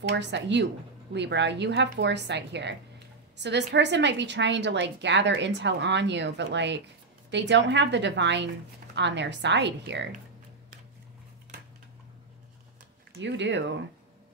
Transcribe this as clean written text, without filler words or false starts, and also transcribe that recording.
Foresight. You, Libra, you have foresight here. So this person might be trying to like gather intel on you, but like they don't have the divine on their side here. You do.